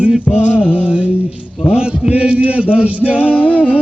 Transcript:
Засыпай под пение дождя.